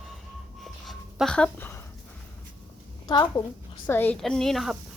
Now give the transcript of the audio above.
ไปครับ ถ้าผมใส่อันนี้นะครับ